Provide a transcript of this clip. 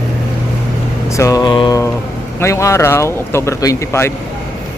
So, ngayong araw, October 25,